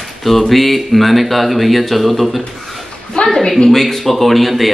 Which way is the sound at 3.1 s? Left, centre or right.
Left.